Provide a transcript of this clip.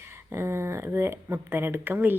ഇത് മുത്തനടുക്കം.